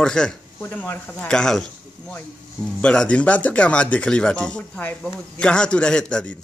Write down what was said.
Goedemorgen. Goedemorgen, bhai. का हाल? Mooi. बड़ा दिन बाद तोके हम आज देखली बाटी। बहुत भाई, बहुत दिन। कहाँ तू रहे इतना दिन?